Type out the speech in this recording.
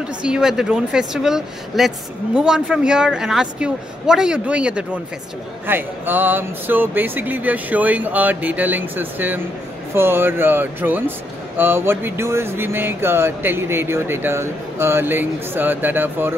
To see you at the Drone Festival. Let's move on from here and ask you, what are you doing at the Drone Festival? Hi. So basically we are showing our data link system for drones. What we do is we make teleradio data links that are for